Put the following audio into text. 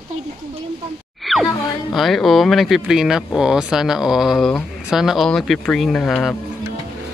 Ay, oh, may nagpi-prenup, oh. Sana all. Sana all nagpi-prenup.